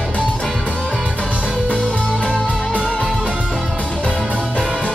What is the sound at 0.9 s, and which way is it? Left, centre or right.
Music, right.